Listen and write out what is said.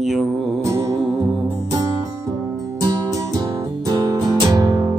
อยู่